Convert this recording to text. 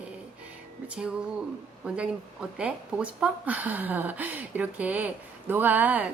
우리 재우 원장님 어때? 보고 싶어? 이렇게 너가.